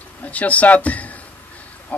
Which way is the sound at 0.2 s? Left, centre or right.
Left.